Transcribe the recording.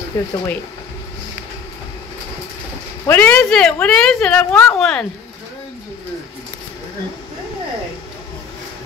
You have to wait. What is it? What is it? I want one. Hey.